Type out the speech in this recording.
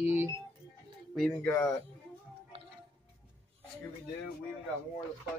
We even got Scooby-Doo. We even got more of the plush.